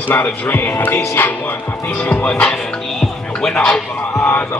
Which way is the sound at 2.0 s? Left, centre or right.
Left.